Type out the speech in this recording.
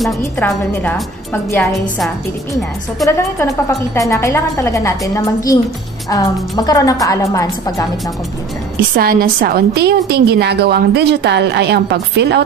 Ng e-travel nila magbiyahe sa Pilipinas. So tulad ng ito, nagpapakita na kailangan talaga natin na magkaroon ng kaalaman sa paggamit ng computer. Isa na sa unti-unting ginagawang digital ay ang pag-fill out.